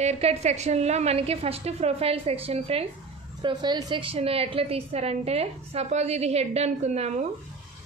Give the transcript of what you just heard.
Hair cut సెక్షన్లో మనకి first profile section friends. Profile section ఎట్లా తీస్తారంటే, సపోజ్ ఇది హెడ్ అనుకుందాము.